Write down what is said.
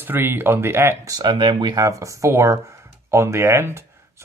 3 on the X, and then we have a 4 on the end.